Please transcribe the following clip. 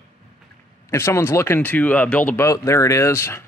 If someone's looking to build a boat, there it is.